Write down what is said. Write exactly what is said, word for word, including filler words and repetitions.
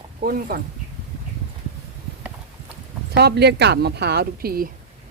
ก้นก่อน ชอบเรียกกาบมะพร้าวทุกที